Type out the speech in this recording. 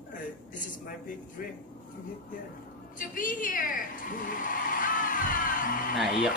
This is my big dream to get there. To be here. To be here. Naiyak.